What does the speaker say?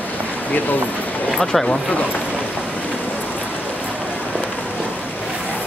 I'll try one.